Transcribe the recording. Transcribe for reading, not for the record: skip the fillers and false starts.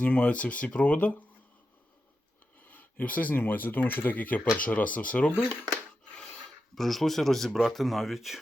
Знімаються всі провода. І все знімається, тому що так як я перший раз це все робив, прийшлося розібрати навіть.